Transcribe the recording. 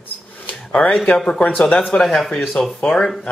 Alright, Capricorn, so that's what I have for you so far.